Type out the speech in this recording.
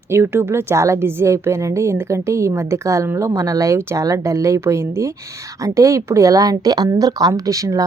యూట్యూబ్లో చాలా బిజీ అయిపోయానండి. ఎందుకంటే ఈ మధ్యకాలంలో మన లైఫ్ చాలా డల్ అయిపోయింది. అంటే ఇప్పుడు ఎలా అంటే అందరు కాంపిటీషన్.